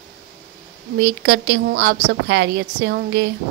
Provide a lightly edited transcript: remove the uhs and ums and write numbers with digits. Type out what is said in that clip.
उम्मीद करती हूँ आप सब खैरियत से होंगे।